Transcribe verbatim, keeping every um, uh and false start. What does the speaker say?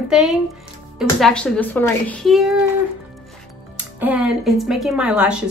Thing. It was actually this one right here, and it's making my lashes